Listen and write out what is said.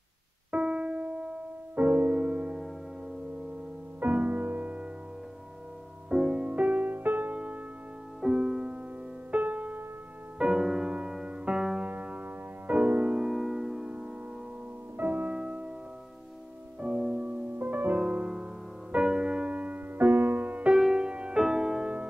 (no speech)